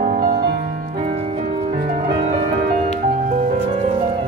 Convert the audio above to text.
(no speech)